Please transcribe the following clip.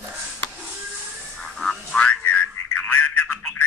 Ага, понятненько. Ну, я где-то после